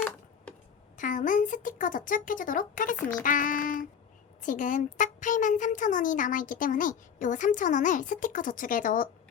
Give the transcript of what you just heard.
다음은 스티커 저축해주도록 하겠습니다. 지금 딱 83,000원이 남아있기 때문에 요 3,000원을 스티커 저축에 넣어.